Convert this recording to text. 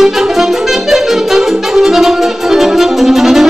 (no speech)